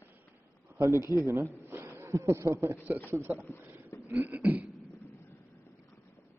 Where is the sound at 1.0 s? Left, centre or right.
Right.